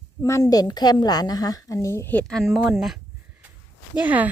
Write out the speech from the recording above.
Mandelkrämla นะคะ อันนี้เห็ดอัลมอนด์นะ เนี่ยค่ะ